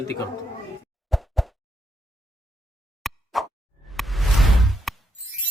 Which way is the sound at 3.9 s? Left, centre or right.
Centre.